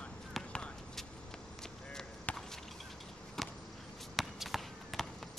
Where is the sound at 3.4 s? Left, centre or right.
Centre.